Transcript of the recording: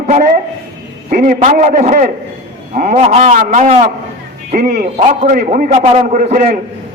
যিনি বাংলাদেশের মহানায়ক, যিনি অগ্রণী ভূমিকা পালন করেছিলেন।